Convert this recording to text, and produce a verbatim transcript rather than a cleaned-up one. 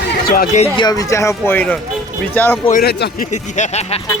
ચોકે જ ગયો બિચારો પોયરો, બિચારો પોયરો ચોકી ગયા.